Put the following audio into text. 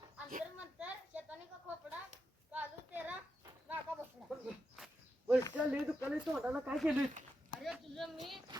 अंतर मंतर शैतानी का खोपडा, कालू तेरा माका बसडा. वरच्या लय दुखायला तोंडाला, काय केलं? अरे तुझं मी.